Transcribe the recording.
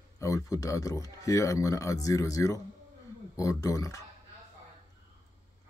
I will put the other one. Here I'm going to add 0 0 or donor.